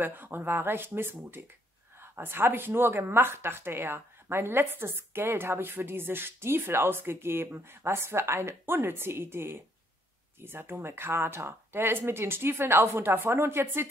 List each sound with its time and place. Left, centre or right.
0.0 s speech: right